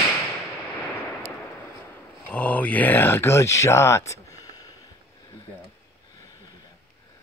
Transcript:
Oh yeah, good shot. He's down.